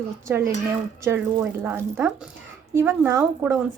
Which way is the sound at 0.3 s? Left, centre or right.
Centre.